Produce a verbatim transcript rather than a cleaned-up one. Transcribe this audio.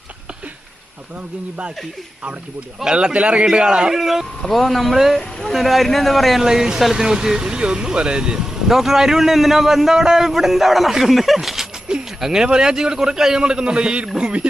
അപ്പൊ നമുക്ക് ഇനി ബാക്കി അവിടേക്ക് പോയിട്ട് കാണാം. വെള്ളത്തിലിറങ്ങിയിട്ട് കാണാം. അപ്പോൾ നമ്മള് അരുൺ എന്താ പറയാനുള്ളത് ഈ സ്ഥലത്തിനെ കുറിച്ച്? എനിക്കൊന്നും പറയാനില്ല. ഡോക്ടർ അരുൺ എന്തിനാ എന്താ അവിടെ ഇവിടെ എന്താ അവിടെ നടക്കുന്നത്? അങ്ങനെ പറയാ, ഇവിടെ കുറെ കാര്യങ്ങൾ നടക്കുന്നുണ്ട് ഈ ഭൂമി.